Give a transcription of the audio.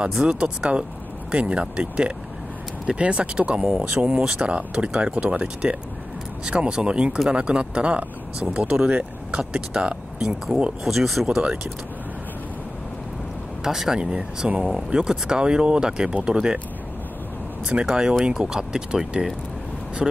ずっと使うペンになっていて、でペン先とかも消耗したら取り替えることができて、しかもそのインクがなくなったらそのボトルで買ってきたインクを補充することができると。確かにね、そのよく使う色だけボトルで詰め替え用インクを買ってきといて、それ